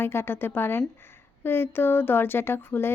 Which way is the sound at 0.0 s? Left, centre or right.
Left.